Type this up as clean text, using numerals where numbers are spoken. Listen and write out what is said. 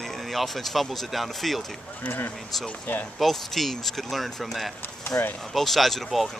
And the offense fumbles it down the field here. I mean, so both teams could learn from that. Right. Both sides of the ball can.